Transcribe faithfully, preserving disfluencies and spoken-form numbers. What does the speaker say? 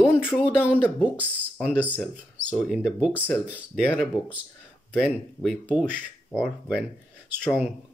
Don't throw down the books on the shelf. So in the bookshelves, there are books. When we push or when strong.